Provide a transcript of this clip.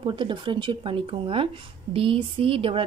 பொறுத்து டிஃப்ரென்ஷியேட் பண்ணிக்கோங்க. DC divide.